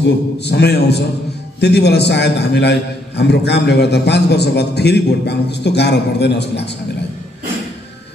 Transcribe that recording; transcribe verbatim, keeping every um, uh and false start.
समय आउँछ, त्यति बेला सायद हामीलाई हाम्रो कामले गर्दा पाँच वर्ष बाद फेरि भोट माग्नु त्यस्तो गाह्रो पर्दैन जस्तो लाग्छ हामीलाई।